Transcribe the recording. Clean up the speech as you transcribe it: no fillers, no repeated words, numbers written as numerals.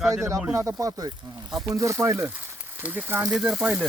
काय झालं, आपण आता पाहतोय, आपण जर पाहिलं, हे जे कांदे जर पाहिलं.